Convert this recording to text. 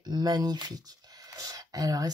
magnifique. Alors, est-ce